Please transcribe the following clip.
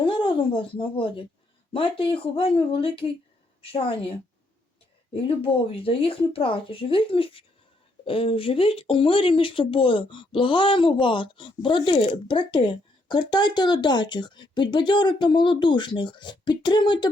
На розум вас наводять. Майте їх у вельми великій шані і любові за їхню працю. Живіть у мирі між собою. Благаємо вас, брати, картайте ледачих, підбадьорюйте малодушних, підтримуйте.